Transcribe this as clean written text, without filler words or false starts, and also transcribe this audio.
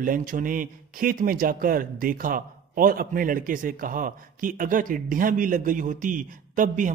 Lencho ने खेत में जाकर देखा और अपने लड़के से कहा कि अगर टिड्डियां भी लग गई होती तब भी।